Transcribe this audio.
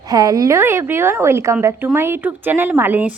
Hello everyone, welcome back to my YouTube channel Malini.